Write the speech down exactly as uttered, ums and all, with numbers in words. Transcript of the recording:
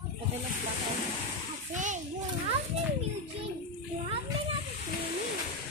Madalas pa. Kasi you have been using, you have been swimming.